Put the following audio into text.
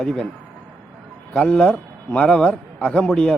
பதிவெண். கள்ளர், மறவர், அகமுடையர்.